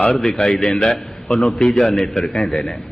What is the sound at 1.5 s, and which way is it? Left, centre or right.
A man's voice, centre.